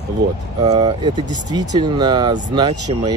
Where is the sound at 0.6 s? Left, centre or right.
Centre.